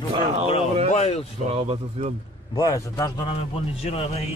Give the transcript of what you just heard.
Bravo, Bravo, bëj çto. Bravo, Battlefield. Bëj, se tash do na me bën një xhiro edhe.